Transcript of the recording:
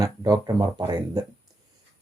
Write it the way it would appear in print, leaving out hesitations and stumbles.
ഡോക്ടർമാർ പറയുന്നത്.